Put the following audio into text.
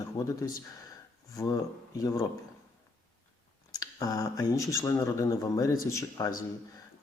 Знаходитись в Європі, а інші члени родини в Америці чи Азії.